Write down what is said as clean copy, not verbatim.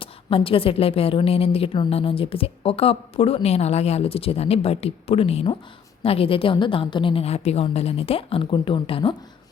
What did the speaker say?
మంచిగా సెటిల్ అయిపోయారు, నేను ఎందుకు ఇట్లా ఉన్నాను అని చెప్పేసి ఒకప్పుడు నేను అలాగే ఆలోచించేదాన్ని. బట్ ఇప్పుడు నేను నాకు ఏదైతే ఉందో దాంతోనే నేను హ్యాపీగా ఉండాలని అయితే అనుకుంటూ ఉంటాను.